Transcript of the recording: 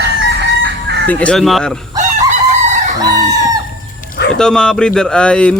Ating SBR. Ayan. Ito mga breeder ay